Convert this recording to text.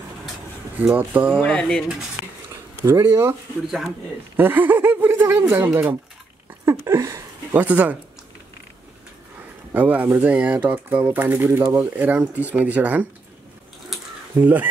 ल त रेडी हो? पुरी चाखम चाखम चाखम। कस्तो छ? अब हाम्रो चाहिँ यहाँ टक्क अब पानीपुरी लगभग एराउन्ड 30-35 वटा खान। ल।